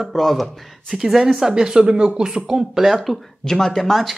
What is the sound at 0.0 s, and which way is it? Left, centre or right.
Speech, centre.